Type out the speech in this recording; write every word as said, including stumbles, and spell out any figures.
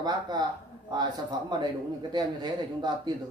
Các bác à, à, sản phẩm mà đầy đủ những cái tem như thế thì chúng ta tin tưởng.